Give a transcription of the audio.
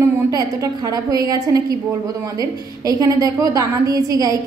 মনটা এতটা খারাপ হয়ে গেছে না কি বলবো তোমাদের। এইখানে দেখো দানা দিয়েছি গাইকে।